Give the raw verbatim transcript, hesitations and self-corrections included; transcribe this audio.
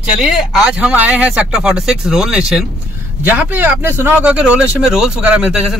चलिए आज हम आए हैं सेक्टर छियालीस रोल नेशन, जहाँ पे आपने सुना होगा कि रोल नेशन में रोल्स वगैरह मिलते हैं, जैसे।